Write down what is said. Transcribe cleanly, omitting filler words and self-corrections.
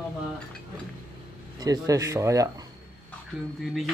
Thiaj txawj sov yom.